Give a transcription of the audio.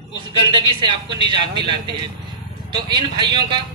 उस गंदगी से आपको निजात दिलाते हैं। तो इन भाइयों का।